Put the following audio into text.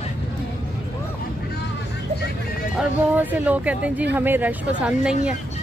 और बहुत से लोग कहते हैं जी हमें रश पसंद नहीं है।